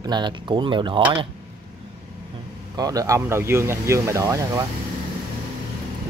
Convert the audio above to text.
Cái này là cái củ mèo đỏ nha, có được âm đầu dương nha, dương mèo đỏ nha các bác.